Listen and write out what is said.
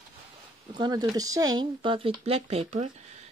We're gonna do the same, but with black paper.